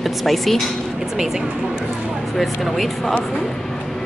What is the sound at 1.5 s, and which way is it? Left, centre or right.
Speech, right.